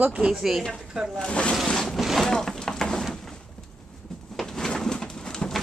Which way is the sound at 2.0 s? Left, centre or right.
Centre.